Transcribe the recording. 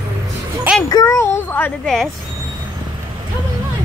And girls are the best.